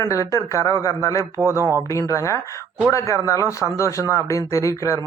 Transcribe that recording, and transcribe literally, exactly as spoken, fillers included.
ரெண்டு லிட்டர் கறவை கறந்தாலே போதும் அப்படின்றாங்க. கூட கறந்தாலும் சந்தோஷம் தான் அப்படின்னு தெரிவிக்கிறார்.